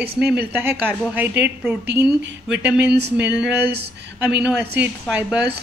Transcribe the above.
इसमें मिलता है carbohydrate, protein, vitamins, minerals, amino acid, fibres.